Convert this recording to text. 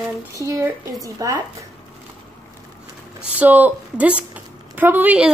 And here is the back. So this probably is